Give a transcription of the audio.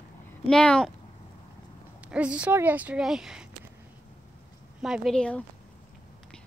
Now, as you saw yesterday, my video.